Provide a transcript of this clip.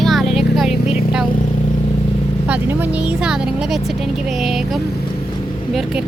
4:30 കഴിയുമ്പോൾ ഇരുട്ടാവും. അപ്പം അതിന് മുന്നേ ഈ സാധനങ്ങൾ വെച്ചിട്ട് എനിക്ക് വേഗം ബിർക്കിർ.